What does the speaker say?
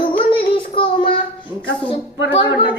ఉంది తీసుకోమా. ఇంకా సూపర్ గా ఉంటది.